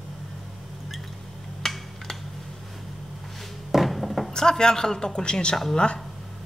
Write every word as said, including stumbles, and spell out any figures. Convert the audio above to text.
صافي غنخلطوا كلشي ان شاء الله.